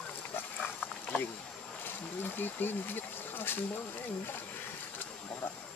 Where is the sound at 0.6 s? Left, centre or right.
Left.